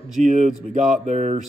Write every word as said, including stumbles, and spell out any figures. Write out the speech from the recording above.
geodes we got there.